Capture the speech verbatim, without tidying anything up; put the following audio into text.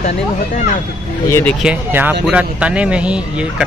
तने में होता है ना, ये देखिए यहाँ पूरा तने में ही ये।